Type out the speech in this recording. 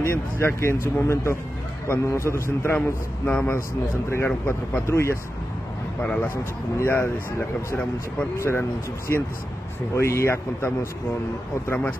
Ya que en su momento, cuando nosotros entramos, nada más nos entregaron 4 patrullas para las 11 comunidades y la cabecera municipal, pues eran insuficientes. Sí. Hoy ya contamos con otra más.